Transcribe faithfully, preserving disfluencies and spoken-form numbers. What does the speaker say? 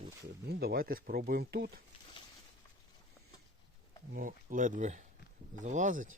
Ну, давайте спробуємо тут. Ну, ледве залазить.